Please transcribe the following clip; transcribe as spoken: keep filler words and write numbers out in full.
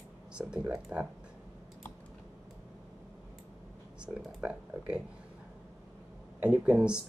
Something like that. Something like that. Okay. And you can.